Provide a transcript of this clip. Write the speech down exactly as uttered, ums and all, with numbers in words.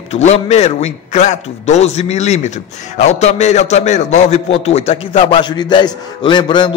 Lameiro, em Crato, doze milímetros. Altameira, Altameira, nove ponto oito. Aqui está abaixo de dez, lembrando.